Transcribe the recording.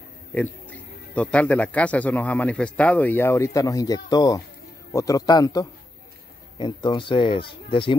En total de la casa, eso nos ha manifestado y ya ahorita nos inyectó otro tanto. Entonces decimos.